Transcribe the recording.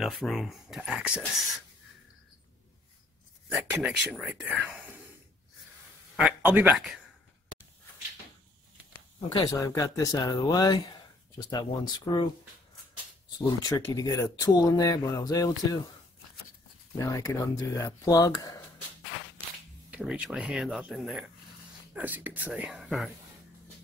Enough room to access that connection right there. All right, I'll be back. Okay, so I've got this out of the way. Just that one screw. It's a little tricky to get a tool in there, but I was able to. Now I can undo that plug. I can reach my hand up in there, as you can see. All right.